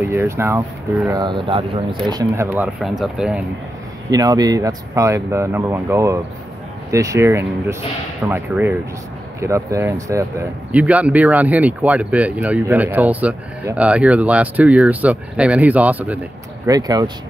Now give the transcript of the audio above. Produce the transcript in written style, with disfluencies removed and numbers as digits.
Years now through the Dodgers organization. Have a lot of friends up there, and you know, that's probably the number one goal of this year and just for my career, just get up there and stay up there. You've gotten to be around Hennie quite a bit. You know, you've been at Tulsa here the last 2 years. So, hey, man, he's awesome, isn't he? Great coach.